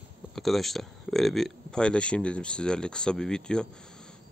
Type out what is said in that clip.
Arkadaşlar böyle bir paylaşayım dedim sizlerle kısa bir video.